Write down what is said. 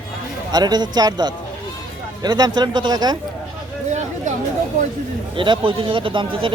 আর এটা হচ্ছে 4 দাঁত। এটার দাম ছিলেন কত কাকা? এটা 35,000 টাকা দাম চাইছে।